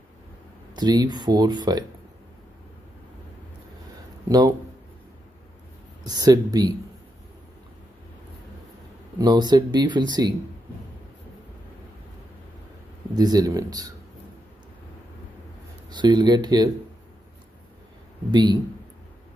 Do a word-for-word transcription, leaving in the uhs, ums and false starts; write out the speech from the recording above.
three, four, five. Now set B. Now set B, if you'll see these elements. So you'll get here B.